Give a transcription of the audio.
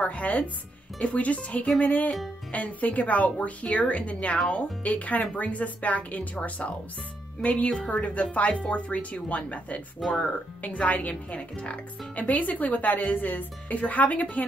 Our heads. If we just take a minute and think about we're here in the now, it kind of brings us back into ourselves. Maybe you've heard of the 5, 4, 3, 2, 1 method for anxiety and panic attacks. And basically what that is, is if you're having a panic